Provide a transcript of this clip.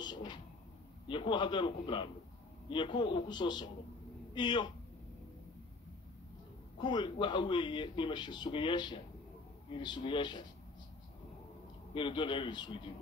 Socdo iyo kuwa haddeer uu ku bilaabmay iyo kuwa uu ku soo socdo iyo kuwa waxa weeye dhimasho sugayaasha, geeri sugayaasha, baynu doonaya inaynu isweydiino.